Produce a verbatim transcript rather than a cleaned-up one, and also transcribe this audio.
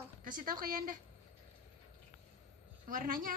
Kasih tahu ke Yanda. Warnanya.